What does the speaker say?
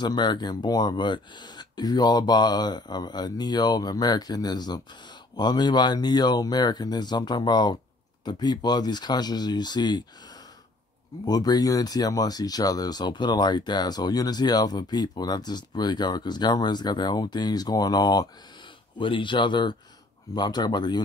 American born, but if you're all about a neo-Americanism, what I mean by neo-Americanism, I'm talking about the people of these countries you see will bring unity amongst each other. So put it like that. So unity of the people, not just really government, because government's got their own things going on with each other. But I'm talking about the